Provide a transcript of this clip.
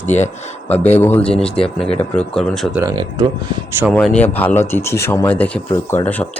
দিয়ে বা ব্যয়বহুল জিনিস দিয়ে আপনাকে এটা প্রয়োগ করবেন। সুতরাং একটু সময় নিয়ে ভালো তিথি সময় দেখে প্রয়োগ করাটা সব।